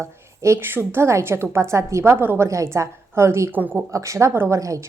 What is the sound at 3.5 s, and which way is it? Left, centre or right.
Speech, right.